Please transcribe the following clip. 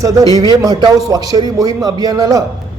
सदर ईव्हीएम हटाव स्वाक्षरी मोहीम अभियानाला.